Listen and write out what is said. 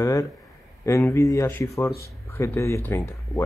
Ver Nvidia GeForce GT 1030.